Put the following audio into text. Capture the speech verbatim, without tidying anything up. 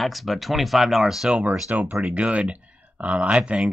But twenty-five dollar silver is still pretty good, um, I think.